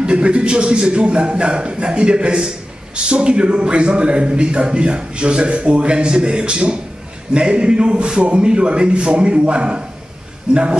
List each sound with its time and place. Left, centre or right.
0.0 s a man's voice: right